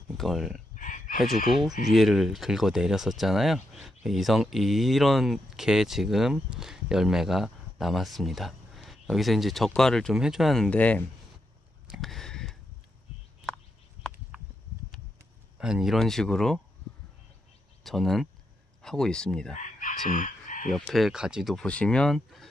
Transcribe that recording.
이걸 해주고 위에를 긁어 내렸었잖아요. 이렇게 지금 열매가 남았습니다. 여기서 이제 적과를 좀 해줘야 하는데 한 이런 식으로 저는 하고 있습니다. 지금 옆에 가지도 보시면